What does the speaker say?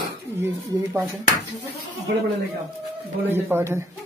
ये भी पार्ट है, बड़े बड़े लेके आओ, ये पार्ट है।